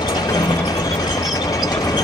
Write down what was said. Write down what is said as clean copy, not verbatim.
(no speech)